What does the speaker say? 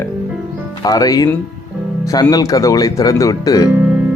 அறையின் சன்னல் கதவுகளை திறந்துவிட்டு.